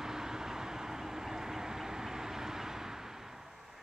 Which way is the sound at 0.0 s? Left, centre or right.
Centre.